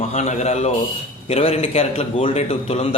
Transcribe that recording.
మహానగరాల్లో 22 క్యారెట్ల gold rate తులం.